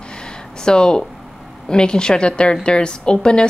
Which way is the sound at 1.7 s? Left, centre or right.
Centre.